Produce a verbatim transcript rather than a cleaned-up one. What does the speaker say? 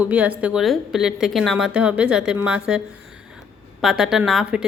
খুবই আস্তে করে প্লেট থেকে নামাতে হবে যাতে মাছের পাতাটা না ফেটে।